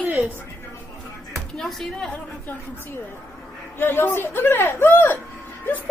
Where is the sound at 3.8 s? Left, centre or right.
Left.